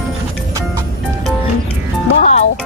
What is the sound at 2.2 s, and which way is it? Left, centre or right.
Music, left.